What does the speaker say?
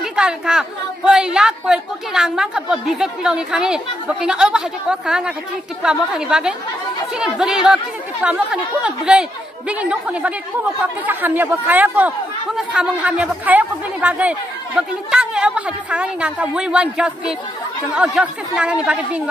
Adhikar kha, koi lakh, koi koti rang mankha bo BJP rokni thani, bo tini obo hai khe kok sana nangkha chini Tipra Mothani bagwi, chini bwrwi rok, chini Tipra Mothani kuno bwrwi, bini nukhungni bagwi kuno kok kisa hamya bo saya ko, kuno samung hamya bo khaya ko bini bagwi, bo tini tangwi obo hai khe sanani nangkha, we want justice, chwng o justice nanani bagwi bini.